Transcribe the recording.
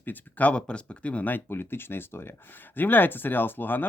Цікава, перспективна, навіть політична історія. З'являється серіал "Слуга народу".